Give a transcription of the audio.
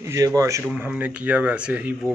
ये वाशरूम हमने किया वैसे ही वो।